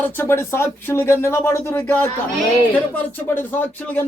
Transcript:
స్థిరపరచబడి సాక్షులుగా నిలబడుదురు గాక. స్థిరపరచబడి సాక్షులుగా.